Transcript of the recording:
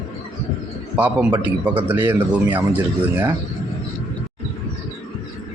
பாப்பம்பட்டிக்கு பக்கத்துலேயே இந்த பூமி அமைஞ்சிருக்குதுங்க.